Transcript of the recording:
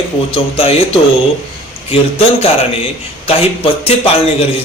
पोहोचवता येतो. कीर्तनकाराने काही पथ्ये पाळणे गरजेचे.